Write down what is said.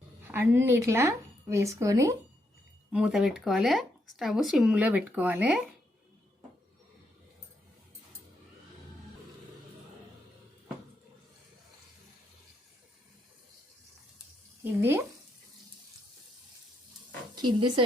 అన్ని ఇట్లా వేసుకొని మూత పెట్టుకోవాలి. స్టవ్ సిమ్లో పెట్టుకోవాలి. ఇది కింది.